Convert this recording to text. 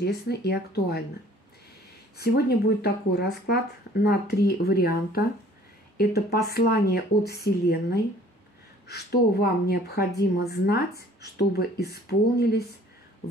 Интересно и актуально. Сегодня будет такой расклад на три варианта. Это послание от Вселенной, что вам необходимо знать, чтобы исполнились.